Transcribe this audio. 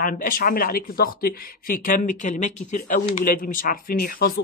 مبقاش عامل عليكي ضغط في كم كلمات كتير قوي، ولادي مش عارفين يحفظوا.